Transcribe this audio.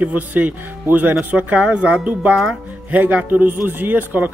Que você usa aí na sua casa, adubar, regar todos os dias, colocar.